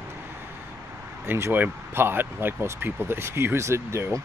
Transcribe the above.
Enjoy pot, like most people that use it do.